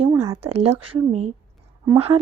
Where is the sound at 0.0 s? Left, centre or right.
Centre.